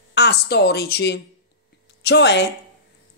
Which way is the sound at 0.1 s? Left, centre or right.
Left.